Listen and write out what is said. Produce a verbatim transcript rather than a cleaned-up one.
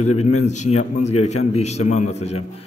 Çözebilmeniz için yapmanız gereken bir işlemi anlatacağım.